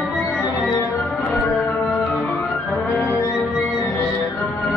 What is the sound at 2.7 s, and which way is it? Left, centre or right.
Music, left.